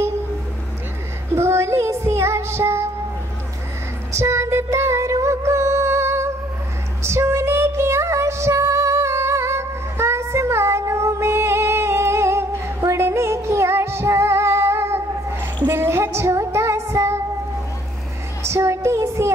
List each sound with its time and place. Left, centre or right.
1.3 s child singing: right
4.1 s music: right
18.4 s child singing: right